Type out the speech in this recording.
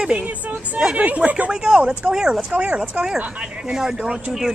It's so exciting. Where can we go? Let's go here. Let's go here. Let's go here. You know, don't you do